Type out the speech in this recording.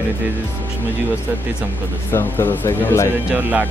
आणि ते जे सूक्ष्मजीव असतात ते चमकत असतात. चमकत असं एकदम लाईट. जसं त्यांच्यावर लाट.